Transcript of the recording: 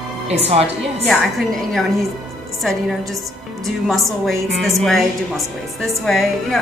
It's hard, yes. Yeah, I couldn't, you know, and he said, you know, just do muscle weights this way, do muscle weights this way, you know.